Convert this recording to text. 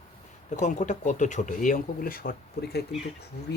দেখো অঙ্কটা কত ছোট, এই অঙ্কগুলো শর্ট পরীক্ষায় কিন্তু খুবই।